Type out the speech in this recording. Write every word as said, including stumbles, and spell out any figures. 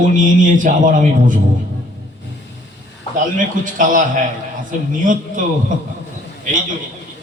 ও নিয়ে নিয়েছে, আবার আমি বসবো। दाल में कुछ काला है, আসল নিয়ত তো এই যে।